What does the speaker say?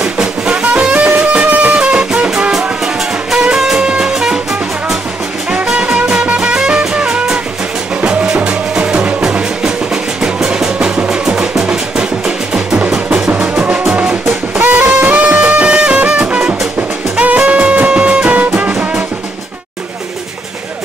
(no speech)